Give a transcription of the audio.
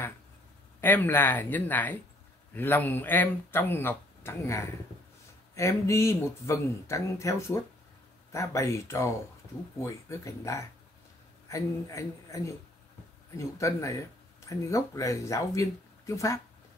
Em là nhân ái, lòng em trong ngọc trắng ngà. Em đi một vầng trăng theo suốt, ta bày trò chú cuội với cành đa. Anh Hữu Tân này, anh gốc là giáo viên tiếng Pháp.